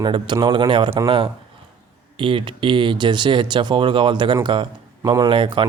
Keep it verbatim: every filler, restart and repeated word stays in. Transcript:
నడుపుతున్న వాళ్ళు కానీ ఎవరికన్నా ఈ ఈ జెర్సీ హెచ్ఎఫ్ ఆవులు కావాలంటే కనుక మమ్మల్ని.